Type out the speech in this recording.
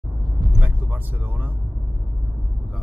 Back to Barcelona.